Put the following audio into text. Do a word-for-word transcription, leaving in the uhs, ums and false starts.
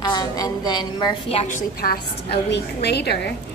Um, and then Murphy actually passed a week later.